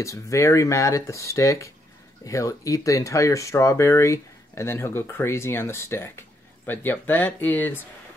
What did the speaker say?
Gets very mad at the stick. He'll eat the entire strawberry, and then he'll go crazy on the stick. But yep, that is